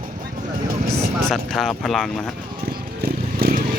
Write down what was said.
ศรัทธาพลังนะฮะ